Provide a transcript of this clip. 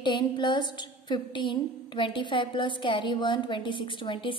10 plus 15, 25 plus carry 1, 26, 26.